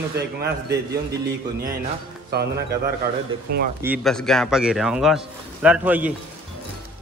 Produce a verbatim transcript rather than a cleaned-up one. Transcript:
तो एक मैच दे दियो दिल्ली को नहीं आई ना साधना का आधार कार्ड देखूंगा ये बस गाय पा घेरे आऊंगा लट होइए।